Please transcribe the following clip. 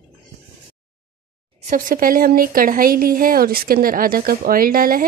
सबसे पहले हमने एक कढ़ाई ली है और इसके अंदर आधा कप ऑयल डाला है।